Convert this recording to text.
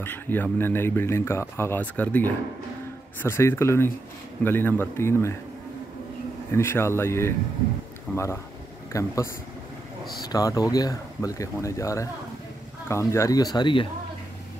ये हमने नई बिल्डिंग का आगाज़ कर दिया है सर सैयद कॉलोनी गली नंबर 3 में। इंशाअल्लाह ये हमारा कैंपस स्टार्ट हो गया, बल्कि होने जा रहा है, काम जारी है सारी है।